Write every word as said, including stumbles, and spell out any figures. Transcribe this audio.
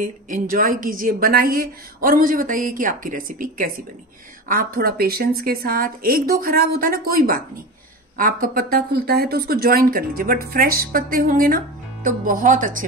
Enjoy कीजिए, बनाइए और मुझे बताइए कि आपकी रेसिपी कैसी बनी। आप थोड़ा पेशेंस के साथ, एक दो खराब होता है ना कोई बात नहीं, आपका पत्ता खुलता है तो उसको ज्वाइन कर लीजिए, बट फ्रेश पत्ते होंगे ना तो बहुत अच्छे।